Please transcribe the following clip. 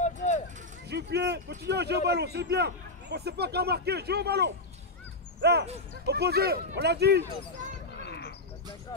Joue pied, continue à jouer au ballon, c'est bien. On ne sait pas qu'à marquer, joue au ballon. Là, opposé, on l'a dit.